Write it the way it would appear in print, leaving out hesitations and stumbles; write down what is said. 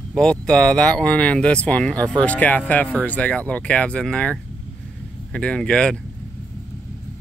Both that one and this one are first calf heifers. They got little calves in there. They're doing good.